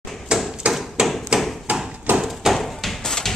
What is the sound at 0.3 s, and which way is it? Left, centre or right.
Door, centre.